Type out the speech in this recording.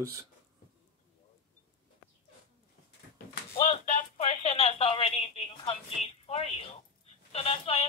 Well, that portion has already been complete for you. So that's why.